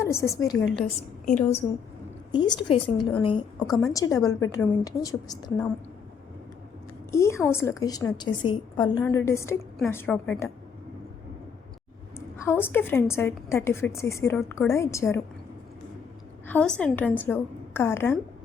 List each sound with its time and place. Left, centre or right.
0.0 s a woman's voice: centre
1.2 s a woman's voice: left
3.7 s a woman's voice: centre
3.9 s a woman's voice: centre
7.1 s a woman's voice: centre
12.5 s a woman's voice: centre
16.5 s a woman's voice: centre